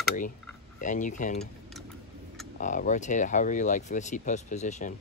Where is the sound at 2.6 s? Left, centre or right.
Left.